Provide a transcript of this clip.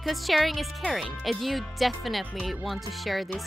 Because sharing is caring, and you definitely want to share this.